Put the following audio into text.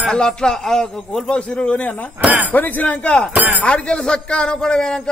మళ్ళీ అట్లా గోల్పాకు సిరుడు కొని అన్న కొనిచ్చినాక ఆడికెళ్ళి సక్క అనుకోవడం పోయినాక.